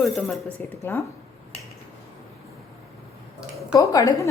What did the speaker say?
உளுத்தம் பருப்பு சேர்த்துக்கலாம். இப்போது கடுகு.